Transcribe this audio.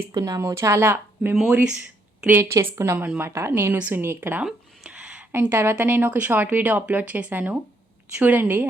తీసుకున్నాము. చాలా memories create చేసుకున్నాం అనమాట నేను సునీ ఇక్కడ. అండ్ తర్వాత నేను ఒక short video upload చేశాను, చూడండి.